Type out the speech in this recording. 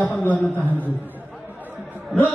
ज्ञापन गर्न चाहन्छु। र।